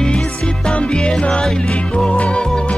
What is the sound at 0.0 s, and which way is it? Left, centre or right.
Music, centre.